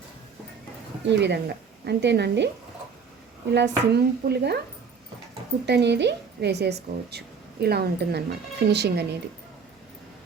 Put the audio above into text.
ఈ విధంగా అంతేనండి. ఇలా సింపుల్గా కుట్టు అనేది వేసేసుకోవచ్చు. ఇలా ఉంటుందన్నమాట ఫినిషింగ్ అనేది.